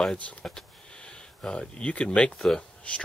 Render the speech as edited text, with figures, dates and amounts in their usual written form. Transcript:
You can make the